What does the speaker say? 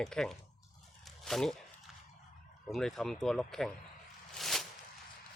แข้ง ตอนนี้ ผมเลยทำตัวล็อกแข้ง